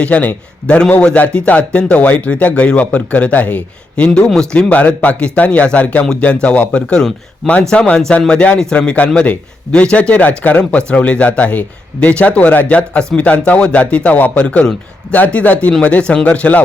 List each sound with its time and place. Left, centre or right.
0.0 s speech: left